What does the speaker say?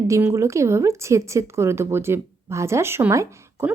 ডিমগুলোকে এভাবে ছেদ ছেদ করে দেবো যে ভাজার সময় কোনো